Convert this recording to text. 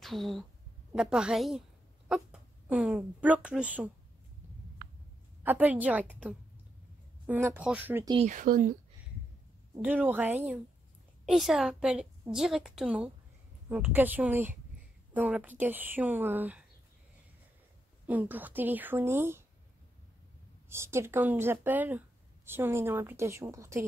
Ou l'appareil, hop, on bloque le son. Appel direct. On approche le téléphone de l'oreille et ça appelle directement. En tout cas, si on est dans l'application pour téléphoner, si quelqu'un nous appelle, si on est dans l'application pour téléphoner.